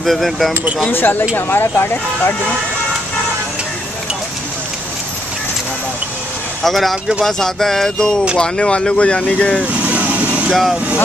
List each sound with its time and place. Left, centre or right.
0.0 s speech: centre
0.9 s speech: left
6.6 s speech: centre; by 9.7 s left
9.7 s vehicle: right